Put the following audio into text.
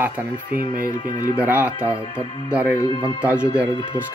Nel film e viene liberata per dare il vantaggio di poter.